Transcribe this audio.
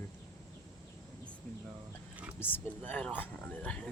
বিসমিল্লাহ। বিসমিল্লাহির রহমানির রহিম।